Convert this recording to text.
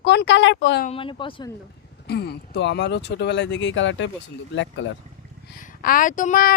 কোন কালার মানে পছন্দ? তো আমারও ছোটোবেলায় থেকে এই কালারটাই পছন্দ, ব্ল্যাক কালার। আর তোমার